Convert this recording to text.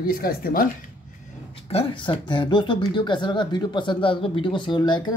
भी इसका इस्तेमाल कर सकते हैं। दोस्तों वीडियो कैसा लगा, वीडियो पसंद आया तो वीडियो को शेयर लाइक करें।